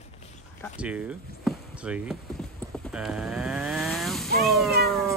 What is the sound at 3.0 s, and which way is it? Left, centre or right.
Vehicle, centre.